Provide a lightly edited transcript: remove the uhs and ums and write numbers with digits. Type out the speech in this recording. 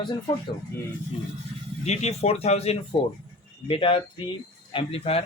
4004 তো DT 4004 beta 3 amplifier.